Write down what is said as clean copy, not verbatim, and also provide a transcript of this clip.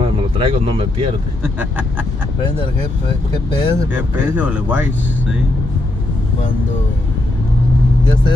Me lo traigo, no me pierde. Prende el GPS. GPS o el Waze, sí. Cuando ya esté.